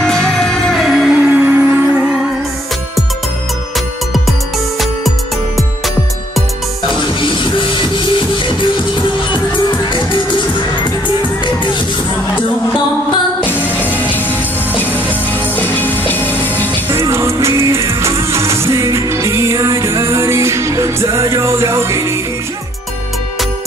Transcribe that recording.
这就留给你。